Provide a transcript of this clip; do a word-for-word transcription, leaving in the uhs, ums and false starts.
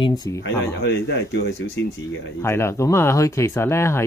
子，係啦，佢哋都係叫佢小仙子嘅。係啦，咁啊，佢其實咧喺。